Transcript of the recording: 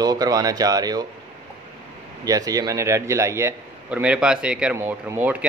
करवाना चाह रहे हो, जैसे ये मैंने रेड जलाई है और मेरे पास एक है रिमोट। रिमोट के